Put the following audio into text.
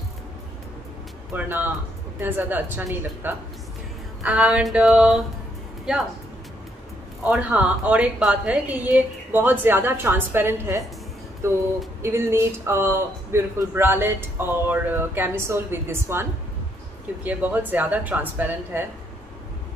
वरना उतना ज़्यादा अच्छा नहीं लगता। एंड या और हाँ, और एक बात है कि ये बहुत ज़्यादा ट्रांसपेरेंट है, तो you will need a beautiful bralette और camisole with this one, क्योंकि ये बहुत ज़्यादा ट्रांसपेरेंट है।